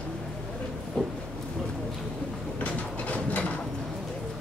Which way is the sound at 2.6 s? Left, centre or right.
Left.